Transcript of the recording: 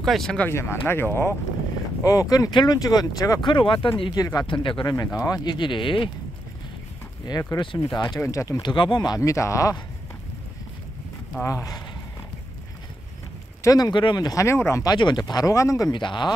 까지 생각이 좀 안 나요. 그럼 결론적은 제가 걸어왔던 이 길 같은데, 그러면은 이 길이, 예, 그렇습니다. 제가 이제 좀 더 가보면 압니다. 아, 저는 그러면 화명으로 안 빠지고 이제 바로 가는 겁니다.